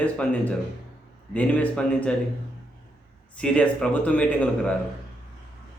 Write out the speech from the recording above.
స్పందించరు. దేని మీద స్పందించాలి? సీరియస్ ప్రభుత్వ మీటింగులకు రారు.